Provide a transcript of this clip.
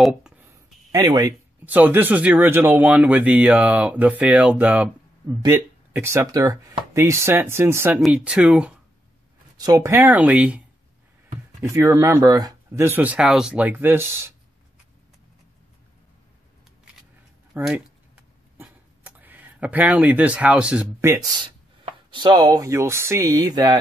Anyway, so this was the original one with the failed bit acceptor. They since sent me two. So apparently, if you remember, this was housed like this, right? Apparently this houses bits. So you'll see that.